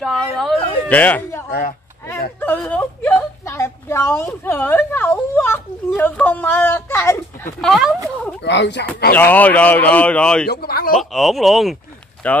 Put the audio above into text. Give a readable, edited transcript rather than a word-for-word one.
Trời ơi. Kìa. Em từ lúc trước đẹp giòn sửa xấu quá như con mơ cây. Rồi sao? Rồi rồi rồi rồi. Bất ổn luôn. Trời.